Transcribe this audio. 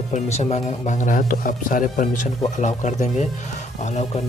Permission मांग रहा है, तो आप सारे परमिशन को अलाउ कर देंगे। अलाउ करने।